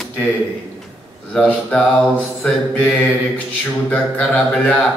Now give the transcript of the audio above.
Мистерий. Заждался берег чудо корабля.